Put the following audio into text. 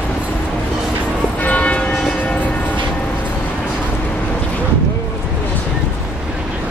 (no speech)